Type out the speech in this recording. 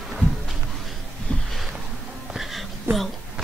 Well,